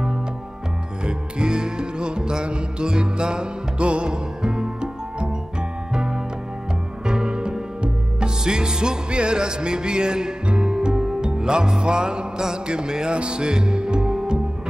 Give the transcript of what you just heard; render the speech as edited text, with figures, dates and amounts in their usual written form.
Te quiero tanto y tanto. Si supieras, mi bien, la falta que me hace.